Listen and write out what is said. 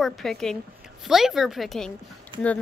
Picking, flavor picking.